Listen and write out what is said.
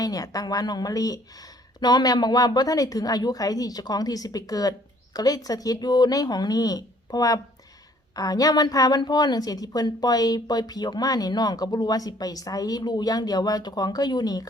เนี่ยตั้งว่าน้องมะลิ น้องแม่บอกว่าบ่ทันได้ถึงอายุขัยที่เจ้าของที่สิไปเกิด ก็เลยสถิตอยู่ในห้องนี้ เพราะว่า ยามวันพาวันพ่อจังซี่ที่เพิ่นปล่อยผีออกมานี่น้องก็บ่รู้ว่าสิไปไสรู้อย่างเดียวว่าเจ้าของเคยอยู่นี่